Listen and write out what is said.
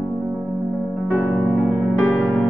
(no speech)